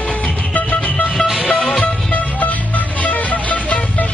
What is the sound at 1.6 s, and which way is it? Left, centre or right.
Music, left.